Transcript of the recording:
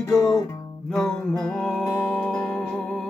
Go no more.